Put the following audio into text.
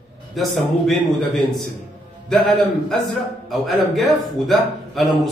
ده سموه pen وده pencil، ده قلم أزرق أو قلم جاف وده قلم.